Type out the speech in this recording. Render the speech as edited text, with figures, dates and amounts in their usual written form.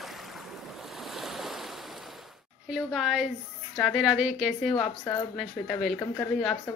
Hello guys, Radhe Radhe. कैसे हो आप सब? मैं श्वेता welcome कर रही हूँ आप सब।